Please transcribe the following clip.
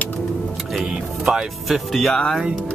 A 550i.